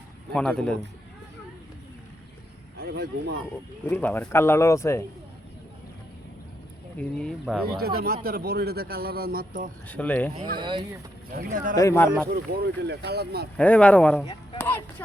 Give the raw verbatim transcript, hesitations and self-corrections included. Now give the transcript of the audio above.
ফোনা তুলে। আরে ভাই ঘুমা। ওরে বাবার, কাল্লা আছে। এরে বাবা। এইটাতে মারতে বড়, এটাতে কালার মারতো। আসলে এই মার মার। বড় এটা কালার মার। এই মারো মারো।